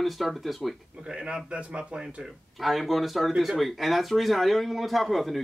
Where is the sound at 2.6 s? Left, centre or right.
Centre.